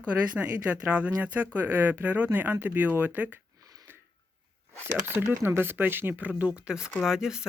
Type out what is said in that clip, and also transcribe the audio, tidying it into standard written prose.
Корисна і для травлення. Це природний антибіотик. Всі абсолютно безпечні продукти в складі. Все.